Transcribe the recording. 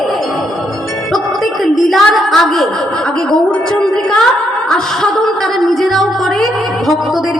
প্রত্যেক লীলার আগে আগে গৌরচন্দ্রিকা আস্বাদন তারা নিজেরাও করে, ভক্তদের।